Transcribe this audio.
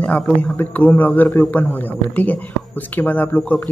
आप लोग यहाँ पे क्रोम ब्राउज़र पे ओपन हो जाओगे, ठीक है। उसके बाद आप लोग को।